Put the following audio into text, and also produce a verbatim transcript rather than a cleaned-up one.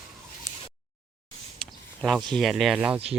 เราเครียดแล้วเราเครียด.